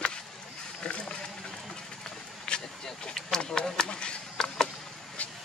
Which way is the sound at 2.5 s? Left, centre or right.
Left.